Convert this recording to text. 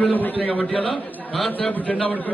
వెళ్ళబోతున్నాయి కాబట్టి అలా కాసేపు జెండా పట్టుకొని.